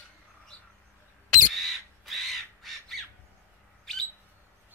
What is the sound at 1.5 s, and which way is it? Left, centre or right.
Crow, centre.